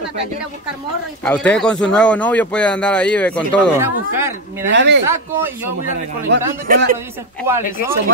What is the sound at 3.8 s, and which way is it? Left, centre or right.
Speech, centre.